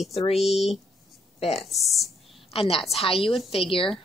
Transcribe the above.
3/5. And that's how you would figure